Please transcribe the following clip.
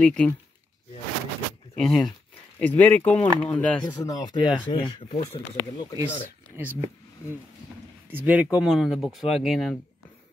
Leaking Yeah, in here. It's very common on the Pissing off there, it busted because I can look at It's very common on the Volkswagen and.